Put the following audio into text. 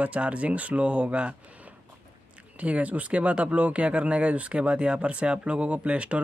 Charging slow होगा। ठीक है, उसके बाद आप लोगों को क्या करना है, उसके बाद यहाँ पर से आप लोगों को प्ले स्टोर।